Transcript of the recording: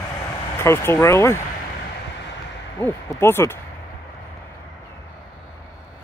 Coastal Railway. Oh, a buzzard.